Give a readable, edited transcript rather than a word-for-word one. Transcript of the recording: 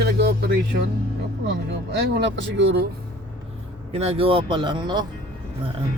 Nag-operation? Ay, wala pa siguro. Ginagawa pa lang, no? Ayan.